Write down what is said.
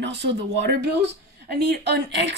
And also the water bills. I need an